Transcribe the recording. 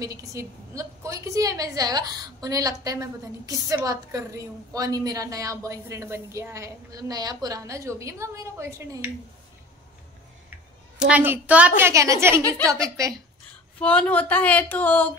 मेरी किसी मतलब कोई किसी मैसेज आएगा, उन्हें लगता है मैं पता नहीं किससे बात कर रही हूँ, कौन ही मेरा नया बॉयफ्रेंड बन गया है, मतलब नया पुराना जो भी है, मतलब मेरा बॉयफ्रेंड है ही। हाँ जी, तो आप क्या कहना चाहेंगे इस टॉपिक पे? फोन होता है तो।